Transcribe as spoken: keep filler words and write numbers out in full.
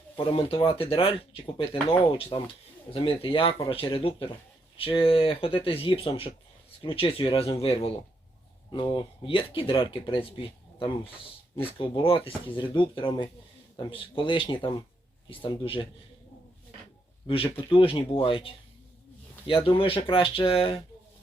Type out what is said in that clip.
Поремонтувати дрель, чи купити нову, чи там замінити якора, чи редуктора, чи ходити з гіпсом, щоб з ключицею разом вирвало. Ну, є такі дрельки, в принципі, там низькооборотисті, з редукторами, там колишні, там якісь там дуже, дуже потужні бувають. Я думаю, що краще.